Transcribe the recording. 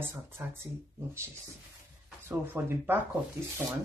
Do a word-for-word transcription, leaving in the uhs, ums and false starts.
And thirty inches. So for the back of this one,